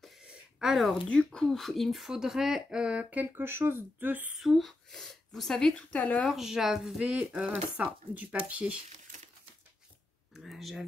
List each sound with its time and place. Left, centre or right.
0.2 s a sound: centre
1.0 s speech: centre
1.5 s speech: centre; by 3.3 s right
3.3 s speech: right
4.4 s speech: centre
5.8 s speech: left
6.2 s speech: centre; by 8.7 s right
10.3 s speech: centre